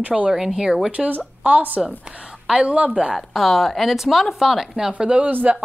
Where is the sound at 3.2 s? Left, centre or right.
Centre.